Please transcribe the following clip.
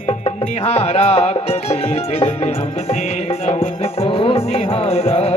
निहारा कभी, फिर भी हमने न उनको निहारा।